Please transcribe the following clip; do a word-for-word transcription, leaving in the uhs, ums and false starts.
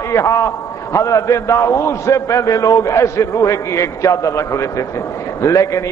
हजरत दाऊद से पहले लोग ऐसे लोहे की एक चादर रख लेते थे, लेकिन।